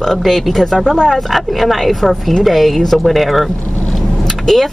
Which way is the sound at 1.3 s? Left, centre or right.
Centre.